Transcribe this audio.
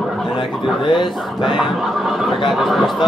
And I can do this. Bam. I forgot there's more stuff.